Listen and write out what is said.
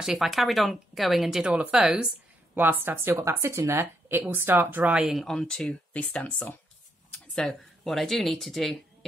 Actually, if I carried on going and did all of those, whilst I've still got that sitting there, it will start drying onto the stencil. So what I do need to do